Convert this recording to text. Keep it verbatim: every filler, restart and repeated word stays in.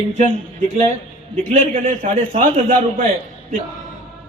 Pension declare declare केले साडेसात हजार रुपये ते.